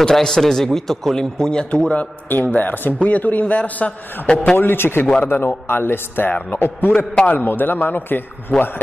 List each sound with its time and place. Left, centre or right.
0.0 s a man's voice: centre
2.2 s a man's voice: left
3.0 s a man's voice: left
4.6 s a man's voice: left